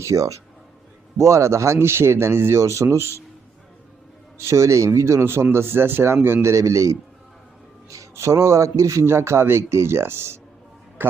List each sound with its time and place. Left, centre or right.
0.0 s a man's voice: right
1.2 s a man's voice: right
4.4 s a man's voice: right
6.4 s a man's voice: right
7.9 s a man's voice: right